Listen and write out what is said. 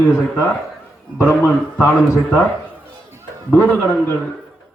இசைத்தார், பிரம்மன் தாளம் இசைத்தார், பூதகணங்கள்.